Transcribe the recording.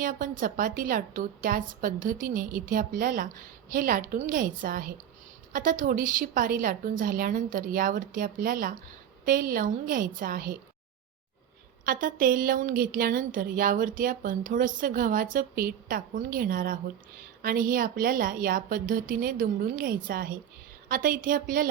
आपण चपाती लाटतो त्याच पद्धतीने इथे आपल्याला हे लाटून घ्यायचं आहे. आता थोडीशी पारी लाटून झाल्यानंतर यावरती आपल्याला तेल लावून घ्यायचं आहे. आता तेल लावून घेतल्यानंतर यावरती आपण थोडंसं गव्हाचं पीठ टाकून घेणार आहोत आणि हे आपल्याला या पद्धतीने दुमडून घ्यायचं आहे. आता इथे आपल्याला.